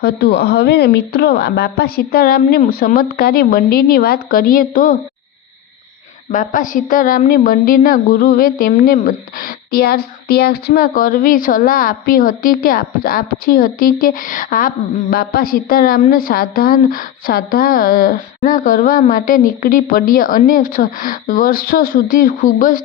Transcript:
હતું. હવે મિત્રો, બાપા સીતારામની ચમત્કારી બંડીની વાત કરીએ તો બાપા સીતારામની બંડીના ગુરુએ તેમને ત્યાગમાં કરવી સલાહ આપી હતી કે આપ બાપા સીતારામને સાધના કરવા માટે નીકળી પડ્યા અને વર્ષો સુધી ખૂબ જ.